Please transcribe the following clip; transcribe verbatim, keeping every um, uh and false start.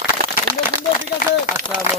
সুন্দর সুন্দর, ঠিক আছে। আসসালামু।